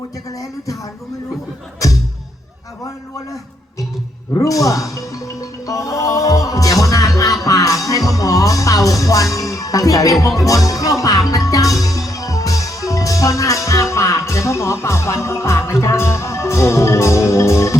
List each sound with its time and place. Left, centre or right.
4.4 s music: left